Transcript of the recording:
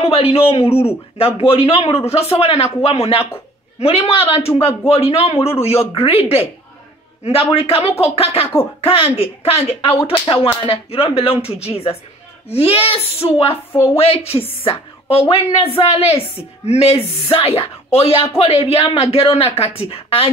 Balina omululu, nga gwe olina omululu tosobola nakuwa munaku. Mulimu abantu nga gwe olina omululu, yo greedy, nga buli kamu kokka kako kange kange, awo totawaana, you don't belong to Jesus. Yesu waffe ow'ekisa ow'e Nazaleesi, Mezaya oyo akola ebyamagero nakati.